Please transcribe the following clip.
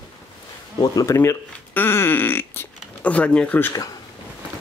Вот, например, задняя крышка.